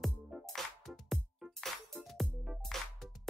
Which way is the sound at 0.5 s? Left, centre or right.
Centre.